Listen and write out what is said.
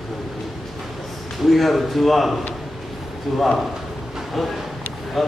We have Tuvalu. Tuvalu. Huh?